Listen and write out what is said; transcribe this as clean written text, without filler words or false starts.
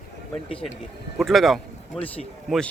बंटी शेडगे. कुठलं गाव? मुळशी. मुळशी.